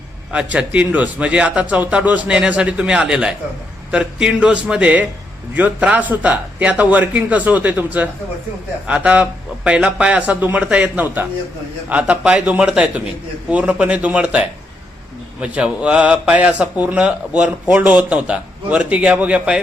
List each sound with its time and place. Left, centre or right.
0.3 s speech: centre